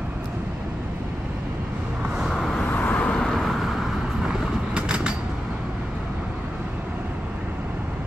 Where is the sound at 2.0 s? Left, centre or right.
Centre.